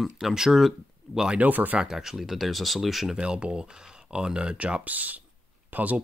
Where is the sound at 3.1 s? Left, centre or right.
Right.